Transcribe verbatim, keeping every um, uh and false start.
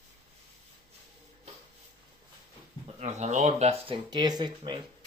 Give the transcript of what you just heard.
Ez a Lord Destin készítmény.